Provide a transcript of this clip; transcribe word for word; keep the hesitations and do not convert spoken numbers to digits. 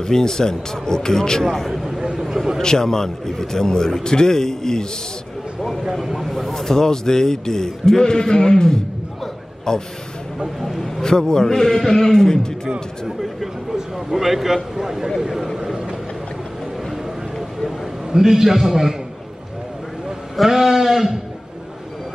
Vincent Okechi, Chairman Ivite Umueri. Today is Thursday, the twenty-fourth of February twenty twenty-two. Ndị ji Asaba. Ee.